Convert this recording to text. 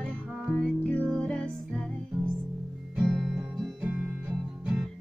Heart good as ice.